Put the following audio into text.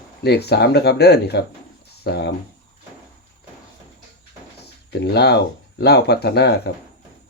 เลข3นะครับเด้อนี่ครับ3เป็นลาวพัฒนาครับ